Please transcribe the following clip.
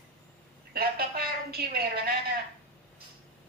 แล้วก็ป้าที่เวโรนา